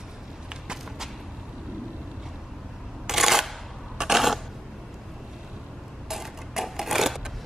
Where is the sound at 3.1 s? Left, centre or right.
Centre.